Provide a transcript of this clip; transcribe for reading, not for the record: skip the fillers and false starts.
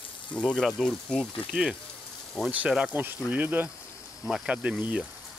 No logradouro público aqui, onde será construída uma academia.